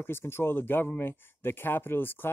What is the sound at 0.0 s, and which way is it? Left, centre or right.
Speech, left.